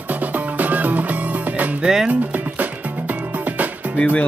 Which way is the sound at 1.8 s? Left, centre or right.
Centre.